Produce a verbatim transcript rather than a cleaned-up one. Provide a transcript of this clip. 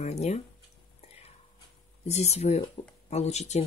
Здесь вы получите.